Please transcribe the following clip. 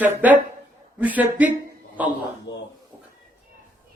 Müsebbep, müsebbip Allah.